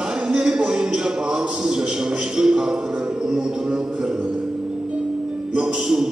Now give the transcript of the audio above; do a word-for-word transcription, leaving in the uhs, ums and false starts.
Tarihleri boyunca bağımsız yaşamış Türk halkının umudunu kırmadı. Yoksul.